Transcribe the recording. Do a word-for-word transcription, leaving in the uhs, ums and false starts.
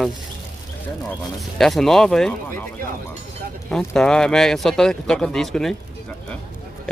Essa é nova, né? Essa nova, é? Nova, nova, nova. Ah, tá. Mas é só toca disco, né? É?